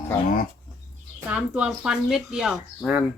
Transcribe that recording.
ครับ สามตัวฟันเม็ดเดียว แม่น